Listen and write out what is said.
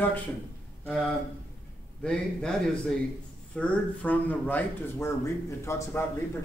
Reproduction. That is the third from the right is where it talks about reproduction.